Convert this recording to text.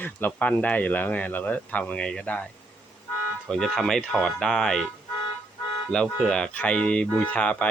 เราปั้นได้อยู่แล้วไง เราก็ทำยังไงก็ได้ ผมจะทำให้ถอดได้ แล้วเผื่อใครบูชาไป